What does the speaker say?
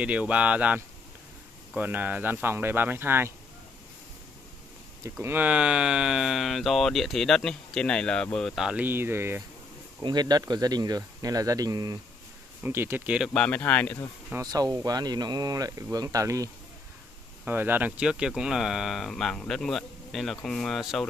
Đều 3 gian, còn gian phòng đây 3,2 m. Thì cũng do địa thế đất này, trên này là bờ tả ly rồi, cũng hết đất của gia đình rồi, nên là gia đình cũng chỉ thiết kế được 3,2 m nữa thôi. Nó sâu quá thì nó lại vướng tà ly. Rồi ra đằng trước kia cũng là mảng đất mượn nên là không sâu.